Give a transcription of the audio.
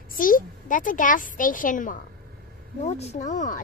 See? That's a gas station, Mom. No, it's not.